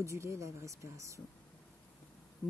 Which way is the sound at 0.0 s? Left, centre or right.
Right.